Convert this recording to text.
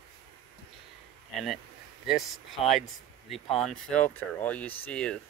And this hides the pond filter. All you see is